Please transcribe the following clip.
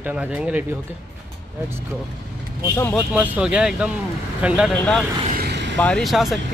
Return आ जाएंगे ready होके। Let's go. मौसम बहुत मस्त हो गया, एकदम ठंडा ठंडा, बारिश आ सकती।